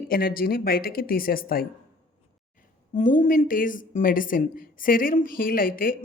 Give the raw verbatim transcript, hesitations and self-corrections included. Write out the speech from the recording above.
ఎనర్జీని బయటకి తీసేస్తాయి. Movement is medicine. శరీరం హీల్ అయితే.